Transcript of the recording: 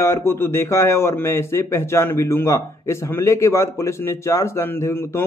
को तो देखा है और मैं इसे पहचान भी लूंगा। इस हमले के बाद पुलिस ने 4 संदिग्धों।